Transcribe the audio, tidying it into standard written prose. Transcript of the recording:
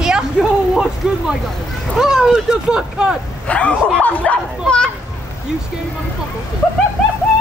Yo, what's good, my guys? Oh, what the fuck, cut? You scary motherfucker. You scary motherfucker.